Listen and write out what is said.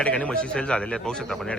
या ठिकाणी म्हशी सेल झालेले आहेत, पाहू शकता आपण. या.